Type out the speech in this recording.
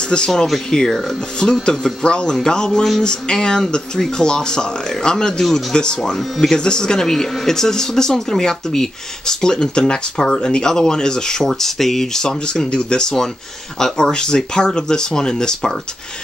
This one over here, the Flute of the Growling Goblins and the Three Colossi. I'm gonna do this one, because this is gonna be, it says this one's gonna have to be split into the next part, and the other one is a short stage, so I'm just gonna do this one, or I should say part of this one in this part.